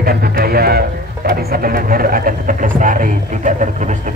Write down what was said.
Budaya warisan leluhur akan tetap lestari, tidak tergerus.